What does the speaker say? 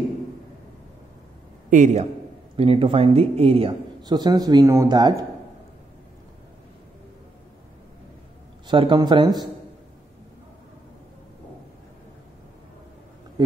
Area. We need to find the area. So since we know that circumference